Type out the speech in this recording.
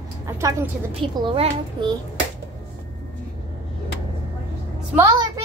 I'm talking to the people around me. Smaller.